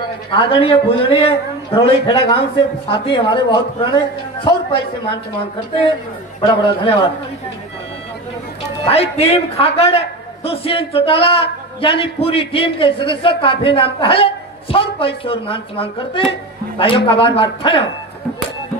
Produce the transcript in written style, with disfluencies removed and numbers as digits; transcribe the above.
आदरणीय पूजनीय द्रौली खेड़ा गांव से साथी हमारे बहुत पुराने, 100 रुपए से मान सम्मान करते हैं, बड़ा बड़ा धन्यवाद। भाई टीम खाकड़ दुष्यंत चौटाला यानी पूरी टीम के सदस्य काफी नाम पहले 100 रुपए से और मान सम्मान करते हैं, भाइयों का बार बार धन्यवाद।